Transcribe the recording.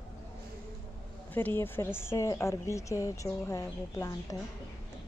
फिर ये फिर से अरबी के जो है वो प्लांट है।